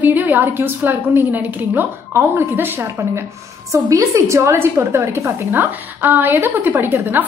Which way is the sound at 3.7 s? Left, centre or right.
Right.